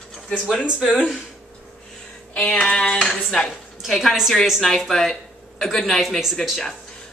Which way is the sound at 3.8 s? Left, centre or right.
Centre.